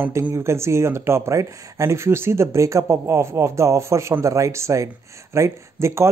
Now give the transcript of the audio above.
You can see on the top, right? And if you see the breakup of the offers on the right side, right, they call